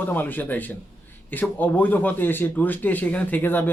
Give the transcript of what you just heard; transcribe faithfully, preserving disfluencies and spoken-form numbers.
পথে মালয়েশিয়াতে এসেন। এসব অবৈধ পথে এসে টুরিস্টে এসে এখানে থেকে যাবে।